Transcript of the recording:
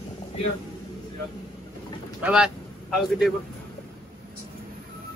Yeah. Bye bye. Have a good day, bro.